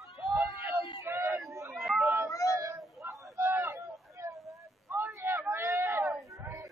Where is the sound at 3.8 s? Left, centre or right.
Right.